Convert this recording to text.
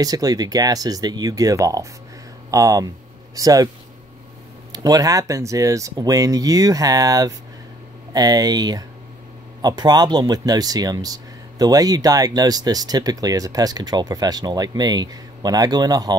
Basically the gases that you give off. So what happens is when you have a problem with noseeums, the way you diagnose this typically as a pest control professional like me, when I go in a